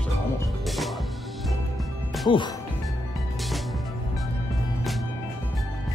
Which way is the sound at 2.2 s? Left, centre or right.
Centre.